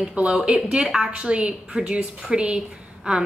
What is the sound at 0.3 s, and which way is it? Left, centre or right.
A woman's voice, centre.